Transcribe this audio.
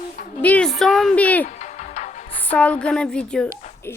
Bir zombi salgını video.